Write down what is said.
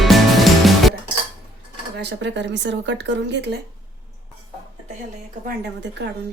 बघा, अशा प्रकारे मी सर्व कट करून घेतलंय. आता ह्याला एका भांड्यामध्ये काढून.